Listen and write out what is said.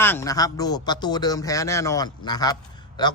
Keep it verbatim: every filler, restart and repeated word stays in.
างนะครับ ดูประตูเดิมแท้แน่นอนนะครับ แล้ว